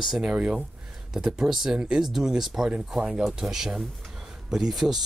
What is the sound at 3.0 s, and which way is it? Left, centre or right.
Speech, centre.